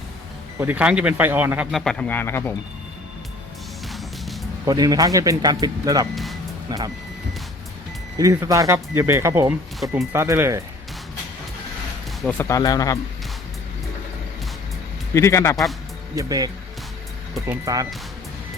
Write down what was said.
กดอีกครั้งจะเป็นไฟ on นะครับหน้าปัดทำงานนะครับผม กดอีกหนึ่งครั้งจะเป็นการปิดระดับนะครับ วิธีสตาร์ทครับเหยียบเบรกครับผม กดปุ่มสตาร์ทได้เลย รถสตาร์ทแล้วนะครับ วิธีการดับครับเหยียบเบรก กดปุ่มสตาร์ท